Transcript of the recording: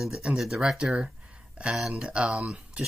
and the director, and just